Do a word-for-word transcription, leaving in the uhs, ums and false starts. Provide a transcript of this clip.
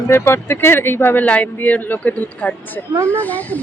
সন্ধ্যের পর থেকে এইভাবে লাইন দিয়ে লোকে দুধ খাচ্ছে। মাম্মা।